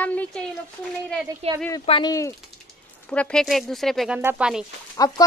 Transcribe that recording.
हम नीचे, ये लोग सुन नहीं रहे। देखिए अभी भी पानी पूरा फेंक रहे एक दूसरे पे गंदा पानी। अब।